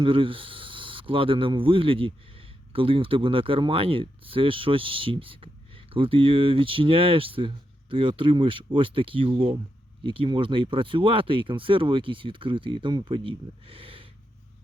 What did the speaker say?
В складеному вигляді, коли він в тебе на кармані, це щось з чимсь. Коли ти її відчиняєш, ти отримуєш ось такий лом, який можна і працювати, і консерву якісь відкрити, і тому подібне.